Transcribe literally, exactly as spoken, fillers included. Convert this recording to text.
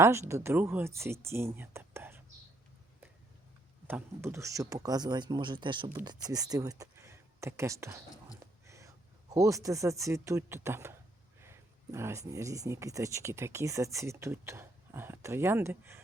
Аж до другого цвітіння тепер. Там буду що показувати, може, те, що буде цвісти, от таке, що вон, хости зацвітуть, то там різні, різні квіточки такі зацвітуть, то ага, троянди.